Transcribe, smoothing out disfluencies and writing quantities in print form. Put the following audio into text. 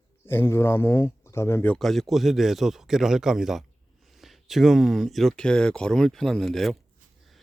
앵두나무, 그 다음에 몇 가지 꽃에 대해서 소개를 할까 합니다. 지금 이렇게 거름을 펴놨는데요.